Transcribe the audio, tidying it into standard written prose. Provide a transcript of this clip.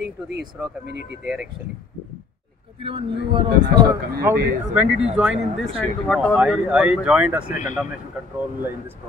To the ISRO community there actually. Kathiravan, you were also, when did you join in this and what was your I joined as a contamination control in this